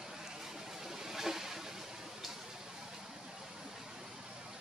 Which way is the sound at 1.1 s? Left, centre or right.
Centre.